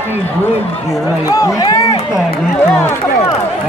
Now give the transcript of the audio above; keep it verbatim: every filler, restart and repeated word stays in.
Briggs here, a three-turn stagger. So.